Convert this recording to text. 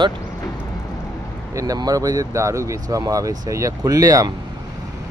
એ number પર જે દારૂ વેચવામાં આવે છે અહીંયા ખુલ્લેઆમ.